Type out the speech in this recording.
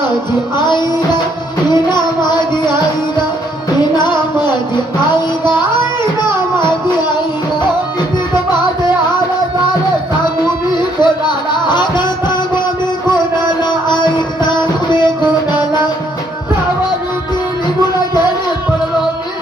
माझी आई गा, इना माझी आई गा, इना माझी आई गा, इना माझी आई गा. हो, किती माझे हाल झाले सांगू मी कोणाला? आता सांगू मी कोणाला आई, सांगू मी कोणाला? सावली ती निघून गेली, पडलो मी.